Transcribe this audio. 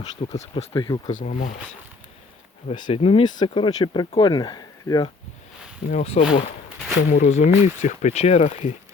Штука, це просто гілка зламалася. Висить. Ну, місце, коротше, прикольне. Я не особо в цьому розумію, в цих печерах і.